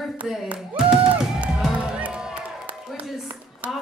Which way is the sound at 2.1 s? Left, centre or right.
Right.